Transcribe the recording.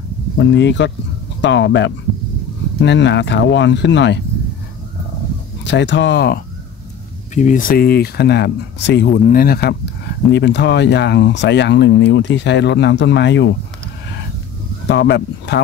วันนี้ก็ต่อแบบ แน่นหนาถาวรขึ้นหน่อย ใช้ท่อ PVC ขนาด 4 หุ่นเนี่ยนะครับอันนี้เป็นท่อยางสายยาง 1 นิ้วที่ใช้รดน้ำต้นไม้อยู่ ต่อแบบถา